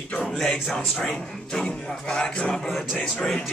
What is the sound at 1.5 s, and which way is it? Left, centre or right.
Speech, centre.